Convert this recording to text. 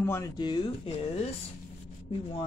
We want to do is we want